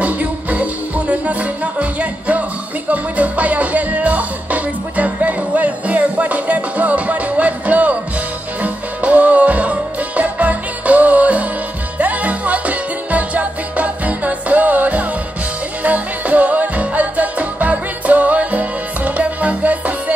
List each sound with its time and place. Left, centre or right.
0.0 s music: right